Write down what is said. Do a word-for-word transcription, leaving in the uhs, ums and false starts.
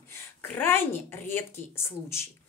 Крайне редкий случай.